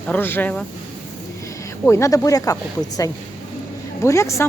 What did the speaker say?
Рожева. Ой, треба буряка купити, Сань. Буряк сам.